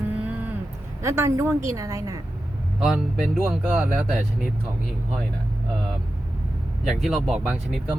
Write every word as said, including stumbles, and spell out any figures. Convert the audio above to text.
มแล้วตอนด้วงกินอะไรน่ะ ตอนเป็นด้วงก็แล้วแต่ชนิดของหิ่งห้อยนะเอ่อ อย่างที่เราบอกบางชนิดก็